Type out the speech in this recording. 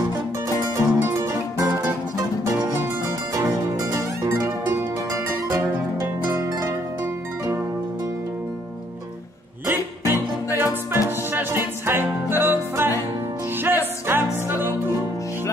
Ich bin der Jans Böscher, stets heiter und frei, schieß Gansel und.